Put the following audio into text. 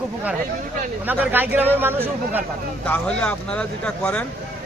উপকার হবে, আমাদের গাই গ্রামের মানুষ উপকার পাবে। তাহলে আপনারা যেটা করেন,